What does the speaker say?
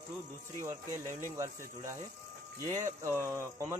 दूसरी ओर के levelling valve से जुड़ा है। ये कॉमन।